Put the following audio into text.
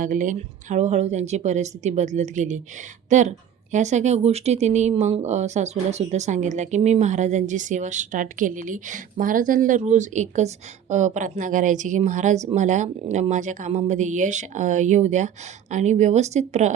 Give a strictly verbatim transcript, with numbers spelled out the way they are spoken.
लागले. हळूहळू त्यांची परिस्थिती बदलत गेली. तर ह्या सगळ्या गोष्टी तिने मग सासूलासुद्धा सांगितल्या की मी महाराजांची सेवा स्टार्ट केलेली. महाराजांना रोज एकच प्रार्थना करायची की महाराज, मला माझ्या कामामध्ये यश येऊ द्या आणि व्यवस्थित प्र.